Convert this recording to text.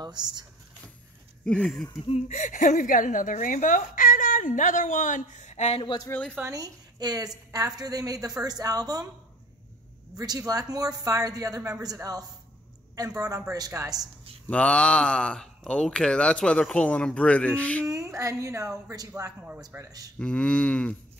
Most. And we've got another rainbow and another one. And what's really funny is after they made the first album, Ritchie Blackmore fired the other members of Elf and brought on British guys. Ah, okay. That's why they're calling them British. Mm-hmm. And you know, Ritchie Blackmore was British. Mm.